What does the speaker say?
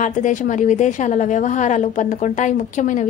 భారతదేశం మరియు విదేశాలలో వ్యవహారాలు పొందుకుంటాయి. ముఖ్యమైన.